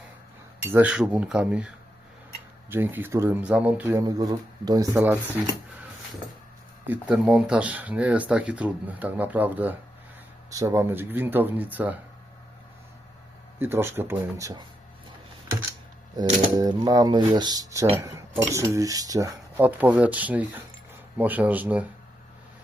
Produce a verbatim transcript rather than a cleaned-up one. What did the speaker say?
ze śrubunkami, dzięki którym zamontujemy go do, do instalacji i ten montaż nie jest taki trudny. Tak naprawdę trzeba mieć gwintownicę i troszkę pojęcia. Yy, mamy jeszcze oczywiście odpowietrznik mosiężny.